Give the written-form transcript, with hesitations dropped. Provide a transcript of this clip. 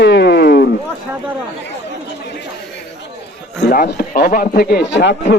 Last over থেকে 7।